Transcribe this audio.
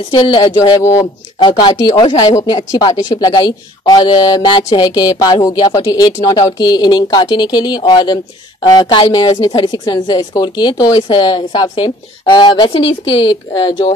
Still जो है वो कार्टी और शाई होप ने अच्छी पार्टनरशिप लगाई और मैच है कि पार हो गया। 48 not out की इनिंग कार्टी ने खेली और काइल मेयर्स ने 36 रन स्कोर किए। तो इस हिसाब से वेस्ट इंडीज के जो।